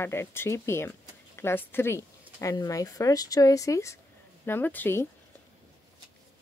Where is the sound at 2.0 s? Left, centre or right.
Left.